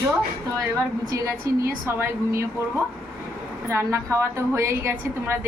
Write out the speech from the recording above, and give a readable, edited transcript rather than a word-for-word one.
তো এবার গুছিয়ে গেছি নিয়ে সবাই ঘুমিয়ে পড়বো। রান্না খাওয়া তো হয়েই গেছে, তোমরা।